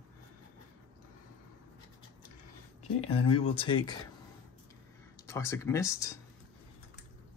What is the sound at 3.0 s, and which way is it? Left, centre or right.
Speech, centre.